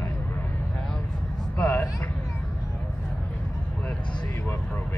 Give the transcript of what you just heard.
But let's see what probate.